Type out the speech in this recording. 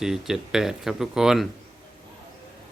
478 ครับทุกคน